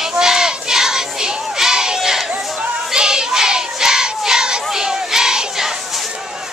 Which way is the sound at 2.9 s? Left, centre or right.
Centre.